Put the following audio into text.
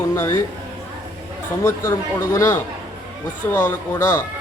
ఉన్నవి. సంవత్సరం పొడుగునా ఉత్సవాలు కూడా.